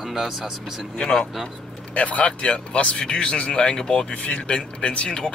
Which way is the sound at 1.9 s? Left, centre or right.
Left.